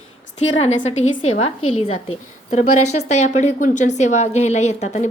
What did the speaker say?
स्थिर राहण्यासाठी ही सेवा केली जाते. तर बऱ्याचशाच ताई आपण ही कुंचन सेवा घ्यायला येतात आणि.